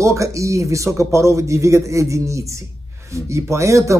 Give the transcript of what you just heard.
Блока и высокопаровый двигатель единицы. И поэтому